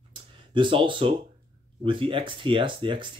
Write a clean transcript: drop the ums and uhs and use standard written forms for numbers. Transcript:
This also, with the XTS,